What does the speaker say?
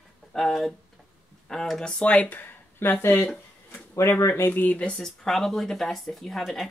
The swipe method, whatever it may be, this is probably the best if you have an